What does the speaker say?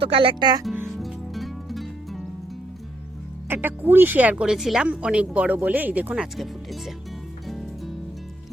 গতকাল একটা একটা কুড়ি শেয়ার করেছিলাম অনেক বড় বলে, এই দেখুন আজকে ফুটেছে।